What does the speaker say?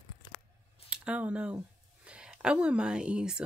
I don't know. I wouldn't mind eating some.